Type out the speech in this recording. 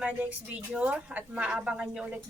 My next video at maabangan nyo ulit.